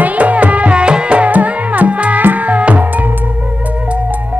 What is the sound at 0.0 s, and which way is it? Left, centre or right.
Music, right.